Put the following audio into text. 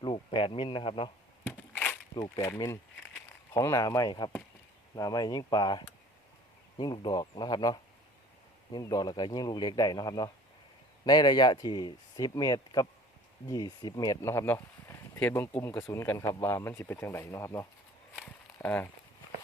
ลูก 8 มิลนะครับเนาะ ลูก 8 มิลของหนาไม้ครับ หนาไม้ยิงปลา ยิงลูกดอกนะครับเนาะ ยิงลูกดอกแล้วก็ยิงลูกเหล็กได้เนาะครับเนาะ ในระยะที่ 10 เมตรกับ 20 เมตรเนาะครับเนาะ test เบิ่งกลุ่มกระสุนกันครับว่ามันสิเป็นจังไดเนาะครับเนาะ